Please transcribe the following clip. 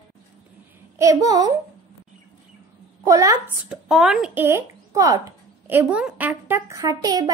এবং collapsed on a কট, এবং একটা খাটে বা।